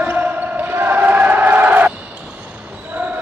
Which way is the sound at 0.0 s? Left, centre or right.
Right.